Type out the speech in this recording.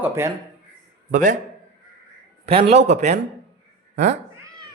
का fan बब्या? Fan लावू का फॅन? हां.